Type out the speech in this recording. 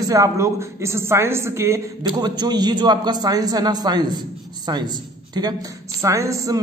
से आप लोग इस साइंस के, देखो बच्चों ये जो आपका साइंस है ना, साइंस, ठीक है, साइंस।